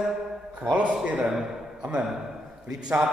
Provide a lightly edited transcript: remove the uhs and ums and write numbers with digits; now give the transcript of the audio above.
Chvalospěvem. Amen. Milí přátelé,